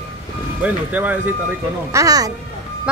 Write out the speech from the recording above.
Bueno, usted va a decir está rico o no. Ajá.